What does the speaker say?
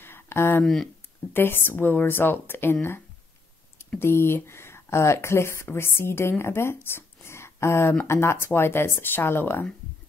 This will result in the cliff receding a bit, and that's why there's shallower.